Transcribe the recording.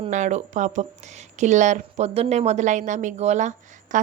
ఉన్నాడు పాపం. కిల్లర్: పొద్దున్నే మొదలయిందా మీ గోల?